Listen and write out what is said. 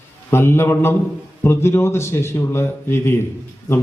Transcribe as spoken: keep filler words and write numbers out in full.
നല്ലവണ്ണം പ്രതിരോധ ശേഷിയുള്ള രീതിയിൽ.